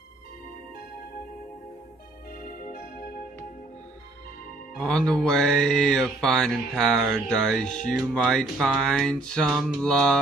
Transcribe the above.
On the way of finding paradise, you might find some love.